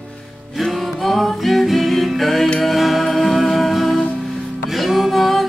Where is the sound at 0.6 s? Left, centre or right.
Centre.